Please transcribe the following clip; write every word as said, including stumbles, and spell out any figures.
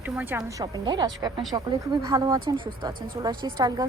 To my channel Shopping Guide. আজকে আপনার সকলে খুবই ভালো আছেন, সুস্থ আছেন। চলে আসছি স্টাইল।